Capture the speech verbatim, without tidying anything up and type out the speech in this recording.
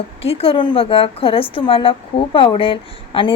नक्की करून बघा, खरंच तुम्हाला खूप आवडेल. आणि.